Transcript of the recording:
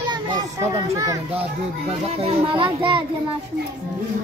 بس ختم شو کنه، دا دې. ماما دا د ماشوم.